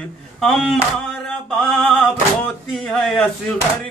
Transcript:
हमारा बाप रोती है असगर।